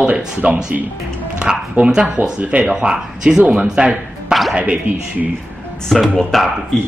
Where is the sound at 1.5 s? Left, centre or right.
Centre.